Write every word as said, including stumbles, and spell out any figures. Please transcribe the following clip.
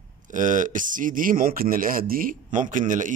ال C دي ممكن نلاقيها D، ممكن نلاقيها.